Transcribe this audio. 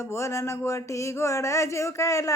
बोलन गोटी गोड जीव काय.